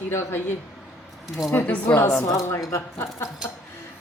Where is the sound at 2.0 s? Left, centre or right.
Left.